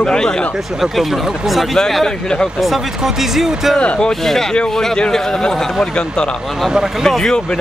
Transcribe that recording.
ما كاينش الحكومة، ما كاينش الحكومة. صافي تكوتيزي كوتيزي ونديروا نخدموا القنطرة بارك الله. بجيوبنا.